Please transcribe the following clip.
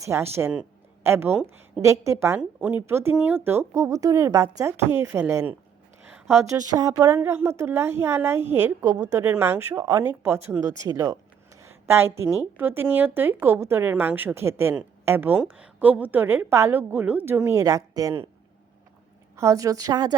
আসেন এবং দেখতে পান উনি প্রতিনিয়ত কবুতরের বাচ্চা খেয়ে ফেলেন। হজরত শাহপরান রহমতুল্লাহি আলাইহের কবুতরের মাংস অনেক পছন্দ ছিল, তাই তিনি প্রতিনিয়তই কবুতরের মাংস খেতেন এবং কবুতরের পালকগুলো জমিয়ে রাখতেন। হজরত শাহজালাল।